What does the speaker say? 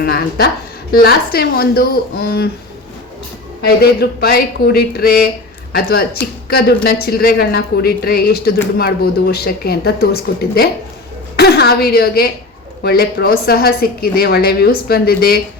ಅಂತ. Last time ಒಂದು 5-5 ರೂಪಾಯಿ ಕೂಡಿಟ್ರೆ ಅಥವಾ ಚಿಕ್ಕ ದುಡ್ಡನ್ನ ಚಿಲ್ಲರೆಗಳನ್ನ ಕೂಡಿಟ್ರೆ ಎಷ್ಟು ದುಡ್ಡು ಮಾಡ್ಬೋದು ವರ್ಷಕ್ಕೆ ಅಂತ ತೋರಿಸ್ಕೊಟ್ಟಿದ್ದೆ. ಆ ವಿಡಿಯೋಗೆ ಒಳ್ಳೆ ಪ್ರೋತ್ಸಾಹ ಸಿಕ್ಕಿದೆ, ಒಳ್ಳೆ ವ್ಯೂಸ್ ಬಂದಿದೆ.